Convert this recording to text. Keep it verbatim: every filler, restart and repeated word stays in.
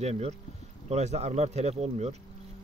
Giremiyor. Dolayısıyla arılar telef olmuyor.